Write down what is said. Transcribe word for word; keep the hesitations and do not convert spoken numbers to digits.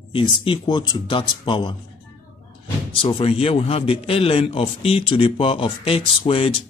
is equal to that power. So from here we have the ln of e to the power of x squared.